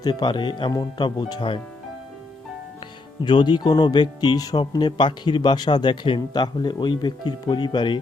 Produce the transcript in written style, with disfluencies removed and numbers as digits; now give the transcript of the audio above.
পারে এমনটা বোঝায়। যদি কোনো ব্যক্তি স্বপ্নে পাখির বাসা দেখেন, তাহলে ওই ব্যক্তির পরিবারে।